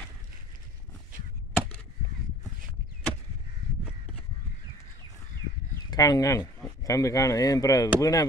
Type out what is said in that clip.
காணும் காணும் தம்பி காணும். ஏன் அப்புறம் வீணா.